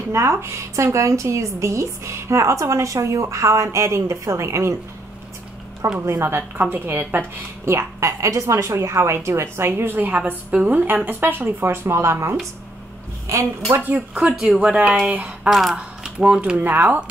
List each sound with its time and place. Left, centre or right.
0.1 s a woman's voice: right
5.9 s speech: right
13.3 s a woman's voice: right
13.7 s speech: right
14.1 s speech: centre
14.6 s speech: centre
16.6 s speech: right